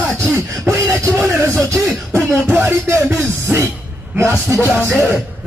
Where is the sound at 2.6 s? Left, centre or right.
Right.